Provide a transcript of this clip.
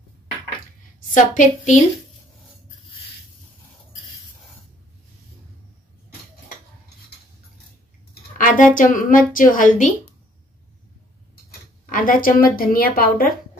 सफ़ेद तिल, आधा चम्मच हल्दी, आधा चम्मच धनिया पाउडर।